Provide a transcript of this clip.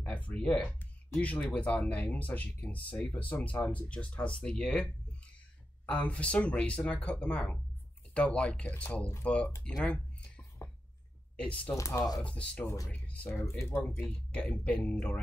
every year. Usually with our names, as you can see, but sometimes it just has the year. And for some reason I cut them out. I don't like it at all, but you know, it's still part of the story, so it won't be getting binned or